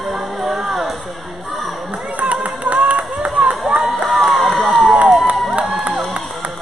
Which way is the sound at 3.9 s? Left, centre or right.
Centre.